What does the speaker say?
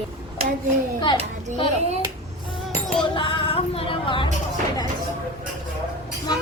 રાધે. કર, કરો. ઓલા, મારા વાળ પકડ્યા છે.